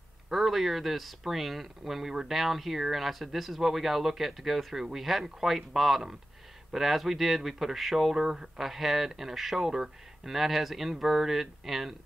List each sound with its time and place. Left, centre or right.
0.3 s speech: centre